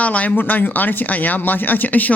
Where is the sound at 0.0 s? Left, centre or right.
Left.